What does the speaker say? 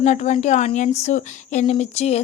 ఉన్నటువంటి ఆనియన్స్, ఎండుమిర్చి.